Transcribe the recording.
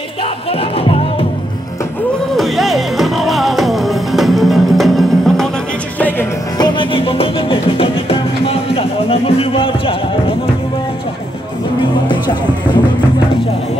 Stop, 'cause I'm a wild one. Ooh, yeah, I'm a wild one. I'm gonna keep it shaking, gonna keep on moving, baby. 'Cause I'm a wild child, I'm a real wild child, I'm a real wild child, I'm a real wild child.